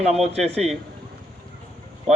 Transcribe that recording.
నమోదు చేసి.